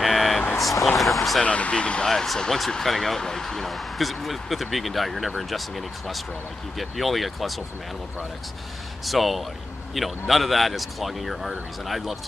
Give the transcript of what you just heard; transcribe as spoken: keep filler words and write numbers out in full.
And it's one hundred percent on a vegan diet. So once you're cutting out, like, you know, because with, with a vegan diet, you're never ingesting any cholesterol. Like you get, you only get cholesterol from animal products. So, you know, none of that is clogging your arteries. And I love to